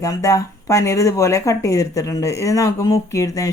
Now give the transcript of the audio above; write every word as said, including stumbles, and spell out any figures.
ദാ പനീർ ഇതുപോലെ കട്ട് ചെയ്തെടുത്തിട്ടുണ്ട്. ഇത് നമുക്ക് മുക്കിയെടുത്തതിന്.